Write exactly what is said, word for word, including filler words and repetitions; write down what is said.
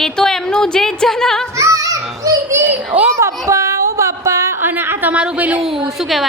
એ તો એમનું જે જ છે ને. ઓ બાપ્પા, ઓ બાપ્પા. અને આ તમારું પેલું શું કહેવાય?